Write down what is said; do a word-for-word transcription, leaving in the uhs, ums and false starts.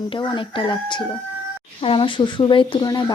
টাইমটাও অনেকটা লাগছিল। আর আমার শ্বশুরবাড়ির তুলনায়।